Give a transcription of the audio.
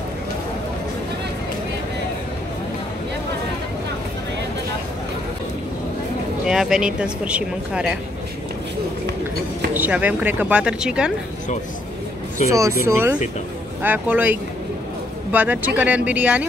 Ne-a venit în sfârșit mâncarea. Și avem, cred că, butter chicken. Sos. Sosul. Acolo e butter chicken and biryani.